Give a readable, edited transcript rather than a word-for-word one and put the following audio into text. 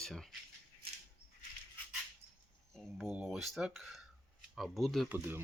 Було ось так, а буде, подивимося.